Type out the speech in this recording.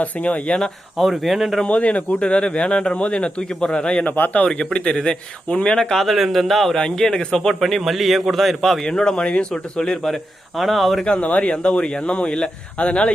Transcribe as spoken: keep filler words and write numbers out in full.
அசிங்கம். ஏன்னா அவர் வேணுன்ற போது என்னை கூட்டுறாரு, வேணான்ற போது என்னை தூக்கி போடுறாரு. என்னை பார்த்தா அவருக்கு எப்படி தெரியுது? உண்மையான காதல் இருந்திருந்தா அவர் அங்கேயே எனக்கு சப்போர்ட் பண்ணி மல்லி ஏன் கூட தான் இருப்பா, அவ என்னோட மனைவின்னு சொல்லிட்டு சொல்லியிருப்பாரு. ஆனா அவருக்கு அந்த மாதிரி எந்த ஒரு எண்ணமும் இல்லை. அதனால.